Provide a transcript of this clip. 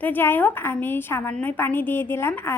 তো যাই হোক, আমি সামান্যই পানি দিয়ে দিলাম। আর